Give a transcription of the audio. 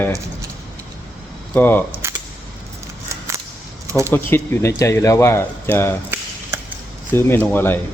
ก็ เขาก็คิดอยู่ในใจอยู่แล้วว่าจะ ซื้อเมนูอะไร